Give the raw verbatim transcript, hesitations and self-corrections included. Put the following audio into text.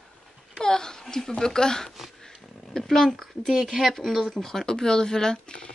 Oh, diepe bukken. De plank die ik heb, omdat ik hem gewoon op wilde vullen.